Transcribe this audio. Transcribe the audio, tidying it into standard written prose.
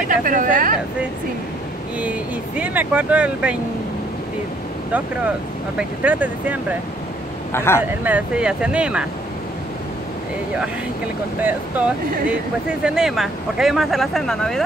Pero ¿verdad? Sí. Sí. Y sí, me acuerdo del 22, creo, el 23 de diciembre. Ajá. Él me decía, ¿se anima? Y yo, ay, ¿qué le contesto? Y pues sí, se anima, porque ellos más hacer la cena Navidad.